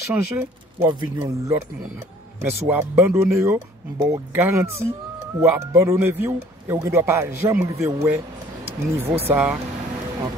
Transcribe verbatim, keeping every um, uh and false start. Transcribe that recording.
Chanje, w ap vin yon lòt moun. Men si w abandone yo, m ba w garanti, ou abandone vi w, e ou gen dwa pa janm rive wè nivo sa a.